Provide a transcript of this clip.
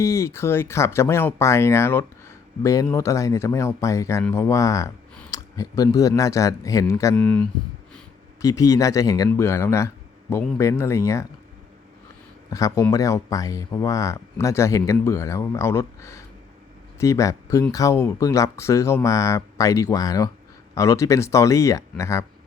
ที่เคยขับจะไม่เอาไปนะรถเบนซ์รถอะไรเนี่ยจะไม่เอาไปกัน เพราะว่า เพื่อนๆน่าจะเห็นกัน พี่ๆน่าจะเห็นกันเบื่อแล้วนะบงเบนซ์อะไรเงี้ย นะครับคงไม่ได้เอาไป เพราะว่าน่าจะเห็นกันเบื่อแล้วเอารถ ที่แบบเพิ่งเข้าเพิ่งรับซื้อเข้ามาไปดีกว่าเนาะเอารถที่เป็น story อ่ะนะครับ